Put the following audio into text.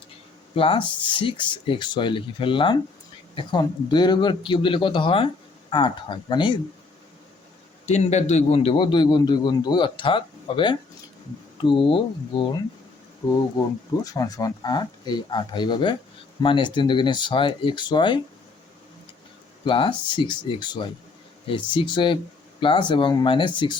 Plus six x Y লিখে ফেললাম। এখন দুইয়ের উপর কিউব দিলে কত হয়? আট হয়। মানে তিন বার দুই গুণ দেবো, দুই গুণ দুই গুণ দুই, অর্থাৎ হবে টু গুণ টু গুণ টু সমান সমান আট। এই আট হয় এইভাবে। মাইনাস তিন দুগুণে ছয় x Y plus six x Y. এই six Y plus এবং মাইনাস সিক্স।